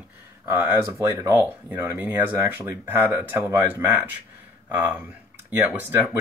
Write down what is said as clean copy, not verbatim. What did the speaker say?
as of late at all. You know what I mean? He hasn't actually had a televised match yet, which